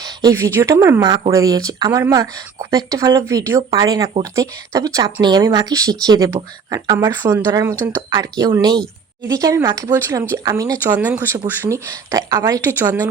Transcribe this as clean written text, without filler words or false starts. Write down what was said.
এই ভিডিওটা আমার মা করে দিয়েছে। আমার মা খুব একটা ভালো ভিডিও পারে না করতে, তবে চাপ নেই, আমি মাকে শিখিয়ে দেবো, কারণ আমার ফোন ধরার মতন তো আর কেউ নেই। এদিকে আমি মাকে বলছিলাম যে আমি না চন্দন ঘষে বসিনি, তাই আবার একটু চন্দন।